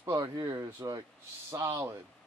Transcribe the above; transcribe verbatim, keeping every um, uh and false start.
Part here is like solid.